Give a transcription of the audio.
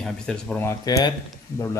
Habis dari supermarket, baru.